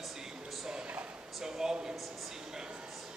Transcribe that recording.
Or song. So always seek balance.